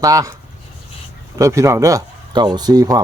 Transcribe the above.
ตาเด้อพี่น้องเด้อ 94 พร้อม